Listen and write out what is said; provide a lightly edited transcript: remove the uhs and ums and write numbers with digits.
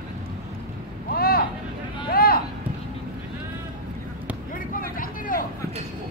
와! 야! 열이 꺼내 짱 때려!